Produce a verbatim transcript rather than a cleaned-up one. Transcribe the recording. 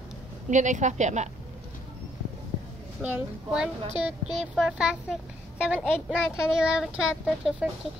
មានអីខ្លះប្រាប់ម៉ាក់ មាន one two three four five six seven eight nine ten eleven twelve thirteen fourteen.